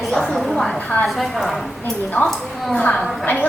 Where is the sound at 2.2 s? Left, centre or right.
Left.